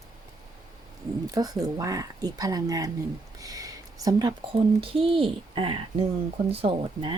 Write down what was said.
ก็คือว่าอีกพลังงานหนึ่ง สำหรับคนที่หนึ่งคนโสดนะ